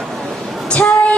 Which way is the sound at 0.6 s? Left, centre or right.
Left.